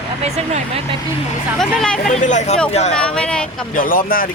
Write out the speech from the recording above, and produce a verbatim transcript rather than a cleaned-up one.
เอาไปสักหน่อยไหมไปปิ้งหมูสาม ไม่เป็นไร ไม่เป็นไรครับ เดี๋ยวคุณ ยาย น้าไม่ได้กำไร เดี๋ยวรอบหน้าดี